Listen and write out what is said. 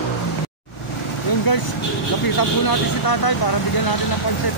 Yun guys, lapitan po natin si tatay para bigyan natin ng pansit.